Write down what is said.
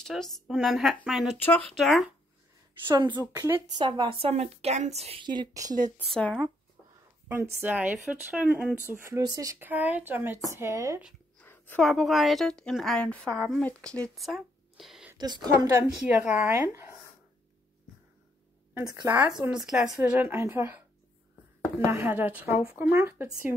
Und dann hat meine Tochter schon so Glitzerwasser mit ganz viel Glitzer und Seife drin und so Flüssigkeit, damit es hält, vorbereitet in allen Farben mit Glitzer. Das kommt dann hier rein ins Glas und das Glas wird dann einfach nachher da drauf gemacht, beziehungsweise.